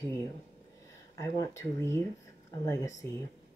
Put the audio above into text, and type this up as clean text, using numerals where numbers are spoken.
To you. I want to leave a legacy.